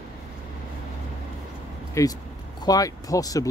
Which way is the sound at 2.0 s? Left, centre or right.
Centre.